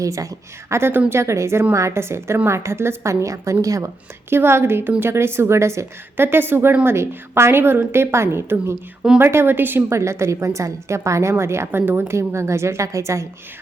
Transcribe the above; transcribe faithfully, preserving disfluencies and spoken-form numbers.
घ्यायचं आहे. आता तुमच्याकडे जर माठ असेल तर माठातलंच पाणी आपण घ्यावं किंवा अगदी तुमच्याकडे सुगड असेल तर त्या सुगडमध्ये पाणी भरून ते पाणी तुम्ही उंबरठ्यावरती शिंपडलं तरी पण चालेल. त्या पाण्यामध्ये आपण दोन थेंब गंगाजल टाकायचं आहे.